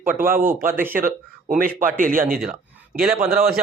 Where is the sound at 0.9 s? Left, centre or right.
Right.